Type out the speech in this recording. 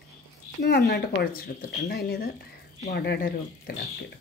ഇത് നന്നായിട്ട് കുഴച്ചെടുത്തിട്ടുണ്ട്. ഇനി ഇത് വടയുടെ രൂപത്തിലാക്കിയെടുക്കാം.